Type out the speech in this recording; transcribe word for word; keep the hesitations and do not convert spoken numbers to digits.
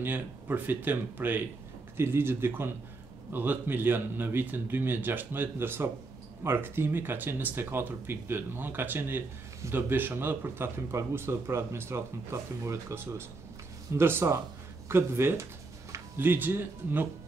Një përfitim prej këtij ligji dikun dhjetë milion në vitin dy mijë e gjashtëmbëdhjetë, ndërsa arkëtimi ka qenë njëzet e katër pikë dy, domethënë ka qenë i dobishëm edhe për tatimpaguesit edhe për administratën tatimore të Kosovës. Ndërsa këtë vit ligji nuk